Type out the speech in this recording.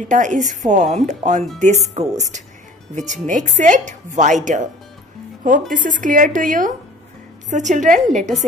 Delta is formed on this coast, which makes it wider. Hope this is clear to you. So children, let us